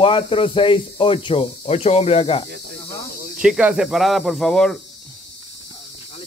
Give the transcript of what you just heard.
4, 6, 8. 8 hombres acá. Chicas separadas, por favor.